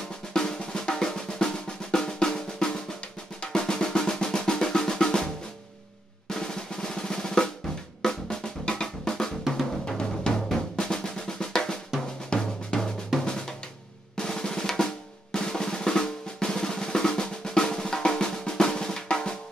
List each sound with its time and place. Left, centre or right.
0.3 s drum: centre